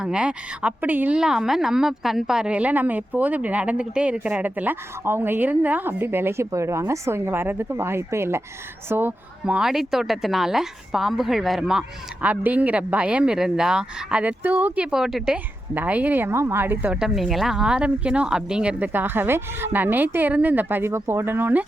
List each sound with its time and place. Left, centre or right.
0.0 s a woman's voice: centre
1.2 s a woman's voice: centre; by 9.6 s right
9.6 s a woman's voice: centre
15.7 s a woman's voice: right
16.9 s a woman's voice: centre
18.9 s a woman's voice: right